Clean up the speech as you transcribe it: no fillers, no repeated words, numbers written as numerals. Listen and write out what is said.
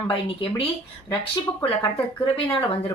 நம்ம இன்னைக்கு எப்படி ரட்சிப்புக்குள்ள கர்த்தர் கிருபையினால.